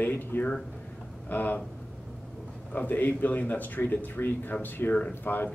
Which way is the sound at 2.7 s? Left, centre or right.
Left.